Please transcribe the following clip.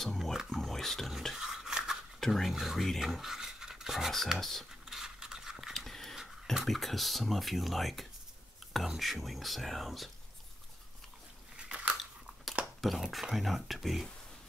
Somewhat moistened during the reading process, and because some of you like gum chewing sounds, but I'll try not to be.